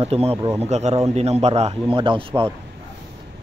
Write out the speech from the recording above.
Ito mga bro, magkakaroon din ng bara yung mga downspout.